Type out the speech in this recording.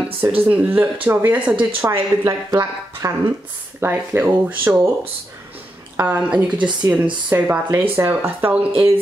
So it doesn't look too obvious. I did try it with like black pants, like little shorts, and you could just see them so badly. So a thong is